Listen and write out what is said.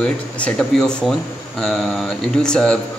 Set up your phone. It will.